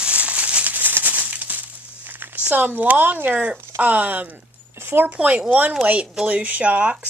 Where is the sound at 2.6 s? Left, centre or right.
Right.